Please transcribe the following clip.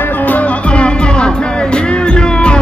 I can't hear you.